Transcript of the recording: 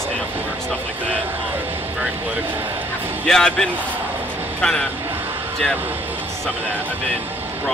Stand for, stuff like that. Very political. Yeah, I've been kind of dabbling with some of that. I've been